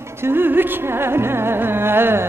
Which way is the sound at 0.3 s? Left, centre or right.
Right.